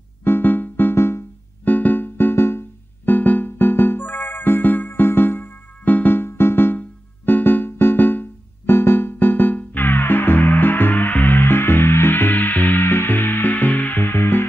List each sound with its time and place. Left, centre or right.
0.2 s music: left
0.9 s music: left
1.6 s music: left
3.1 s music: left
4.0 s music: left
7.2 s keyboard: left
14.0 s music: left